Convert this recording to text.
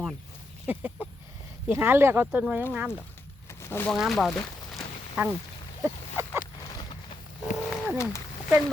อน สิหาเลือกเอาต้นไม้งามๆดอก มันบ่งามเบาเด้ ทาง นี่เป็น